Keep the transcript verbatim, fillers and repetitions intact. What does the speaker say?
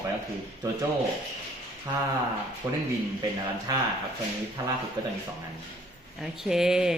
ไปก็คือโจโจ้ ถ้าโกลเด้นวินเป็นอารันชาครับตอนนี้ถ้าล่าสุดก็จะมีสองอัน โอเค